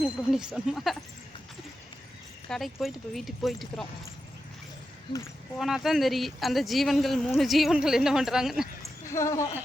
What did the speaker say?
கூப்பிட சொன்னா கடைக்கு போயிட்டு இப்போ வீட்டுக்கு போயிட்டு இருக்கிறோம். போனால் தான் தெரியும் அந்த ஜீவன்கள், மூணு ஜீவன்கள் என்ன பண்ணுறாங்கன்னு.